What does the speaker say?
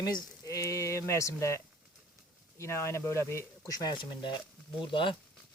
Mevsimde yine aynı böyle bir kuş mevsiminde burada.